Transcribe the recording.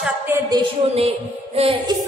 पाश्चात्य देशों ने इस